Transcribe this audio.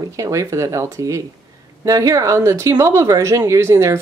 We can't wait for that LTE. Now here on the T-Mobile version, using their